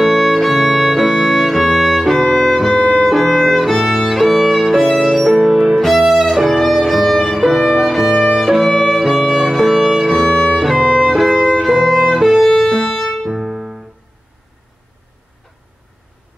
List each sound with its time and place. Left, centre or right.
0.0 s violin: centre
2.3 s music: centre
2.8 s violin: centre
5.4 s music: centre
5.8 s music: centre
7.3 s violin: centre
10.5 s music: centre
10.8 s violin: centre
11.1 s violin: centre
11.8 s music: centre
13.4 s music: centre